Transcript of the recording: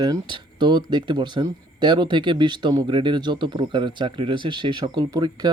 তো দেখতে পাচ্ছেন 13 থেকে 20তম গ্রেডের যত প্রকারের চাকরি রয়েছে সেই সকল পরীক্ষা।